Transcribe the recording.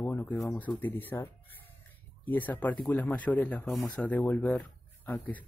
Abono que vamos a utilizar, y esas partículas mayores las vamos a devolver a que